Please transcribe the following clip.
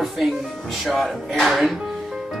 Morphing shot of Aaron.